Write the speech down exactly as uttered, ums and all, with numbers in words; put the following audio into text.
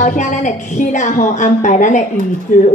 请咱的七仔吼安排咱的椅子。